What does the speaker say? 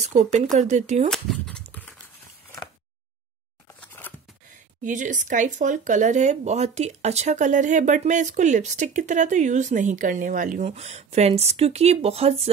इसको ओपन कर देती हूँ। ये जो स्काईफॉल कलर है बहुत ही अच्छा कलर है, बट मैं इसको लिपस्टिक की तरह तो यूज़ नहीं करने वाली हूँ फ्रेंड्स, क्योंकि ये बहुत